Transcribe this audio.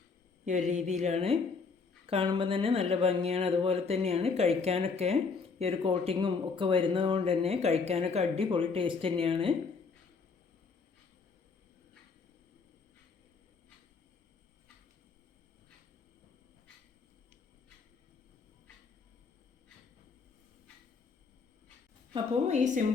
ഈ ഒരു രീതിയിലാണ്. കാണുമ്പോൾ തന്നെ നല്ല ഭംഗിയാണ്. അതുപോലെ തന്നെയാണ് കഴിക്കാനൊക്കെ. ഈ ഒരു കോട്ടിങ്ങും ഒക്കെ വരുന്നത് കൊണ്ട് തന്നെ കഴിക്കാനൊക്കെ അടിപൊളി ടേസ്റ്റ് തന്നെയാണ്. അപ്പോൾ ഈ